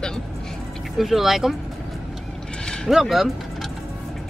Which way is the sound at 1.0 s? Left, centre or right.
Centre.